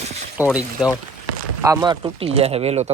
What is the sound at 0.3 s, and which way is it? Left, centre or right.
Speech, centre.